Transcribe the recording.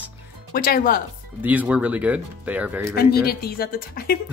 Which I love. These were really good. They are very, very good. I needed these at the time.